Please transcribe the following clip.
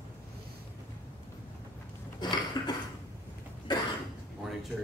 Morning, Chair.